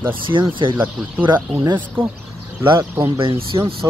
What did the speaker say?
La Ciencia y la Cultura UNESCO, la Convención.